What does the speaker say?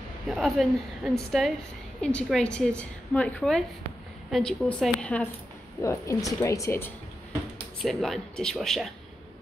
Your oven and stove, integrated microwave, and you also have your integrated slimline dishwasher.